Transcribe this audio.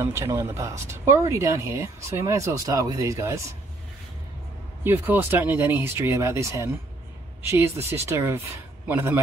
On the channel in the past. We're already down here, so we may as well start with these guys. You of course don't need any history about this hen. She is the sister of one of the